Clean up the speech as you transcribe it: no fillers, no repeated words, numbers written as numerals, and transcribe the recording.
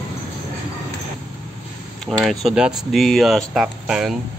Alright, so that's the stock fan.